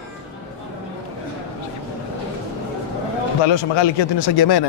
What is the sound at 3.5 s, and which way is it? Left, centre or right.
A man's voice, left.